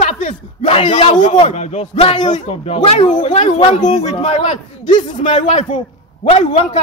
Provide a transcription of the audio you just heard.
Face. You are a Yahoo boy. Oga, just You are stop, just stop that one. Why you want go with my wife? This is my wife. Oh. Why you want?